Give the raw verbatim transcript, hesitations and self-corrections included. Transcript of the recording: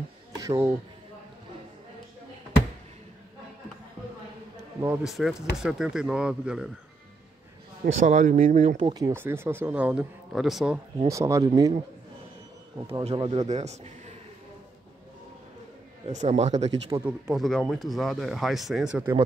Show. novecentos e setenta e nove, galera. Um salário mínimo e um pouquinho. Sensacional, né? Olha só, um salário mínimo. Comprar uma geladeira dessa. Essa é a marca daqui de Portugal, muito usada, é Hisense. Eu tenho uma